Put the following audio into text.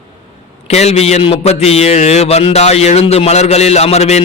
கேள்வி எண் 37. வண்டாய் எழுந்து மலர்களில் அமர்வேன்.